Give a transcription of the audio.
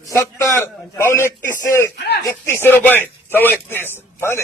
70, 1275, 3100 रुपये, 31.25.